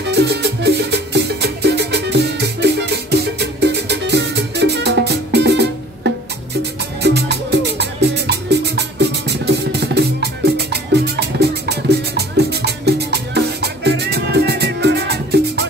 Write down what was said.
(no speech)